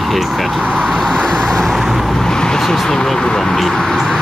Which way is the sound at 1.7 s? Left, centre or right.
Centre.